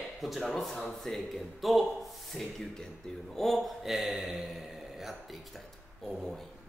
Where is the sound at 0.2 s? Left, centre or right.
Centre.